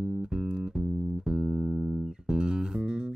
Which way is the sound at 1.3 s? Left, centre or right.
Right.